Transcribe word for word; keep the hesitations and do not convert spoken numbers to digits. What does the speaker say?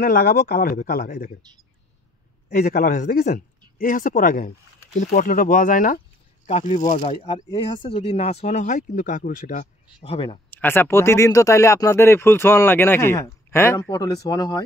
লাগাবো কালার হবে, কালার এই দেখেন, এই যে কালার হয়েছে দেখেছেন, এই হচ্ছে পরাগায়ন। কিন্তু পটলটা বোয়া যায় না, কাকলি বোয়া যায়। আর এই হচ্ছে যদি না ছোঁয়ানো হয় কিন্তু কাকুল সেটা হবে না। আচ্ছা, প্রতিদিন তো তাইলে আপনাদের এই ফুল ছোঁয়ান লাগে নাকি? হ্যাঁ, হ্যাঁ, পটলে ছোঁয়ানো হয়।